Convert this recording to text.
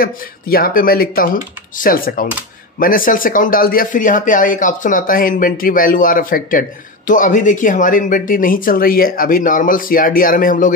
तो यहाँ पे मैं लिखता हूँ सेल्स अकाउंट, मैंने सेल्स अकाउंट डाल दिया। फिर यहाँ पे एक ऑप्शन आता है inventory value are affected. तो अभी देखिए हमारी इन्वेंट्री नहीं चल रही है, अभी नॉर्मल CRDR में हम लोग।